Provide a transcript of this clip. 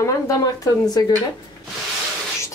Damak tadınıza göre. Şu